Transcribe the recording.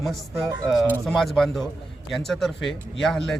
समस्त समाज बांधव यांच्यातर्फे या हल्ल्याची.